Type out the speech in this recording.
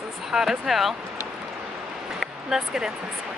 It's hot as hell. Let's get into this one.